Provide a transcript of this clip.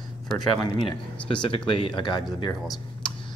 For traveling to Munich, specifically a guide to the beer halls.